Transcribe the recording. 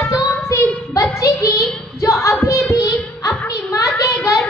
मासूम सी बच्ची की जो अभी भी अपनी माँ के गर्भ।